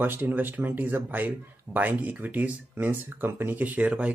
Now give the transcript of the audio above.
First investment is a buying equities, means company के share bye.